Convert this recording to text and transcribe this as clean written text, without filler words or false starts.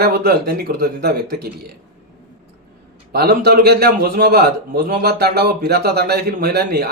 बद्दल त्यांनी कृतज्ञता व्यक्त केली आहे. पालम तालुक्यातल्या मोजमाबाद तांडा व पिराचा तांडा येथील महिलांनी.